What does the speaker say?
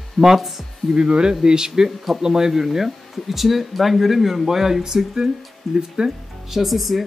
Mat gibi böyle değişik bir kaplamaya bürünüyor. Şu içini ben göremiyorum, bayağı yüksekte lifte. Şasisi,